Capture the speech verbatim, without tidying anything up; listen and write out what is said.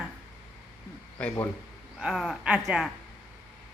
ไปบน เอ่ออาจจะ